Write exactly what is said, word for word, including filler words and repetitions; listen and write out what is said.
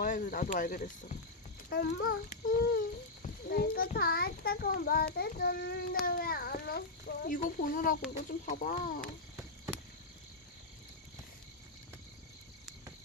그래서 나도 알게 됐어. 엄마, 응. 내가 다 했다고 말해줬는데 왜 안 왔어? 이거 보느라고 이거 좀 봐봐.